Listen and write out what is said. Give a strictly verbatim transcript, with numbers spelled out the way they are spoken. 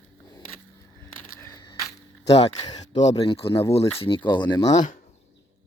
Так, добренько, на вулиці нікого нема.